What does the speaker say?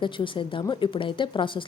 చూసేద్దాము. ఇప్పుడైతే ప్రాసెస్.